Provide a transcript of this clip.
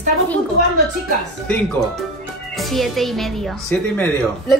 Estamos puntuando, chicas. 5. 7,5. 7,5. Lo